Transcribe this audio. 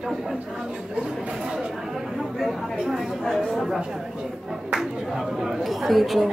Cathedral.